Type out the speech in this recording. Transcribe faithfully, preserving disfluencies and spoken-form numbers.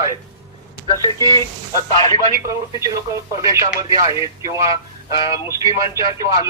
आहेत, जसे की तालिबानी प्रवृत्तीचे लोक परदेशामध्ये आहेत किंवा मुस्लिमांच्या किंवा.